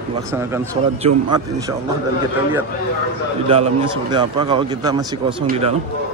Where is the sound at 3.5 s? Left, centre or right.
Centre.